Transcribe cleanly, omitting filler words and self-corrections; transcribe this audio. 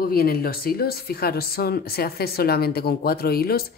Vienen los hilos, fijaros, se hace solamente con 4 hilos.